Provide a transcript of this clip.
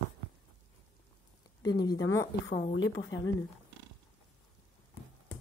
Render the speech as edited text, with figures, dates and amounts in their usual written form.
Bien évidemment, il faut enrouler pour faire le nœud.